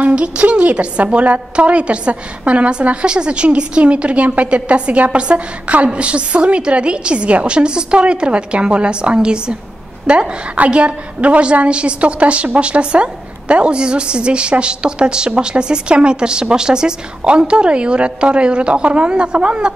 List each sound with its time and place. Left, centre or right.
0.0 s a woman's voice: right